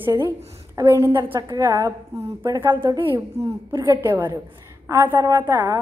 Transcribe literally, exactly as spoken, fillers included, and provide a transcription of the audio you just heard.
అవి ఎండిన తర్వాత చక్కగా పిడకలతోటి పురికట్టేవారు. ఆ తర్వాత.